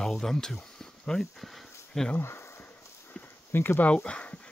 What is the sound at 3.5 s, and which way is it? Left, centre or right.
Speech, left.